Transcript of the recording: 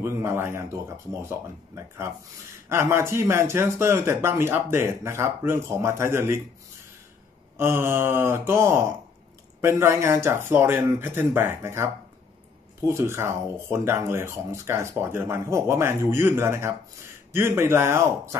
เพิ่งมารายงานตัวกับสโมสรนะครับ มาที่แมนเชสเตอร์ยูไนเต็ดบ้างมีอัปเดตนะครับ เรื่องของมาไทเดลิก ก็ เป็นรายงานจากฟลอเรนเพทเทนแบกนะครับ ผู้สื่อข่าวคนดังเลยของ Sky Sport เยอรมันเขาบอกว่าแมนยูยื่นไปแล้วนะครับ ยื่นไปแล้ว